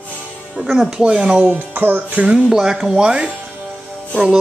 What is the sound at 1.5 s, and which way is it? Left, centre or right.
Music, right.